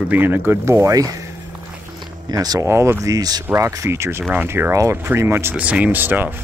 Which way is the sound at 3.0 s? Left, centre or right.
Right.